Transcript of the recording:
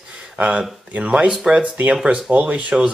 In my spreads, the Empress always shows